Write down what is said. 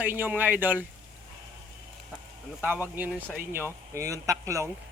Sa inyo mga idol, ano tawag niyo nun sa inyo? Yung taklong.